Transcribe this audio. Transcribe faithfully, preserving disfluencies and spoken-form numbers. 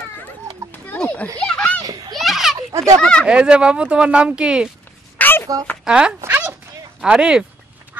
এই যে বাবু, তোমার নাম কি? হ্যাঁ, আরিফ।